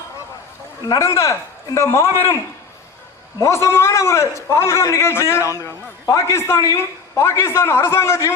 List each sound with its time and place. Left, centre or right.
0.9 s a man's voice: left
3.4 s a man's voice: left